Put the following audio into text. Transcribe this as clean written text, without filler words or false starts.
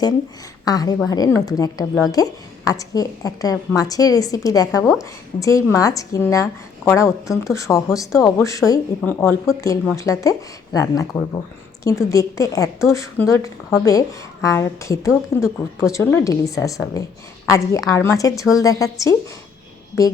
আহারে বাহারের নতুন একটা ব্লগে আজকে একটা মাছের রেসিপি দেখাবো, যেই মাছ কিনা করা অত্যন্ত সহজ তো অবশ্যই এবং অল্প তেল মশলাতে রান্না করব। কিন্তু দেখতে এত সুন্দর হবে আর খেতেও কিন্তু প্রচণ্ড ডিলিশিয়াস হবে। আজকে আর মাছের ঝোল দেখাচ্ছি।